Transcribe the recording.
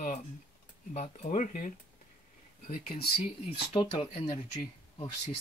But over here we can see its total energy of system.